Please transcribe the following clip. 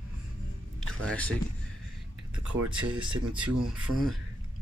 Classic. Got the Cortez 72 on front.